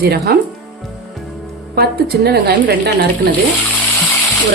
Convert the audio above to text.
ஜீரகம், 10 சின்ன வெங்காயம் ரெண்டாக நறுக்குனது, ஒரு